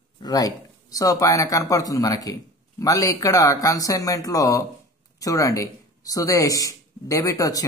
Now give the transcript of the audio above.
Right. So పైన కనపడుతుంది మనకి. మళ్ళీ ఇక్కడ కన్సైన్మెంట్లో చూడండి, సుదేష్ డెబిట్ వచ్చింది.